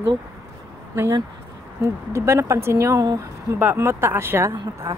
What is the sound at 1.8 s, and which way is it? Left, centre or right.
Speech, right.